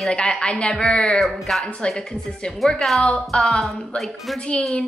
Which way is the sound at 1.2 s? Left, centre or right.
Centre.